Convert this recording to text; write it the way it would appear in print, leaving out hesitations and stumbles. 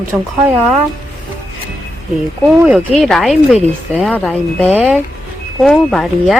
엄청 커요. 그리고 여기 라인벨이 있어요. 라인벨, 그리고 마리아.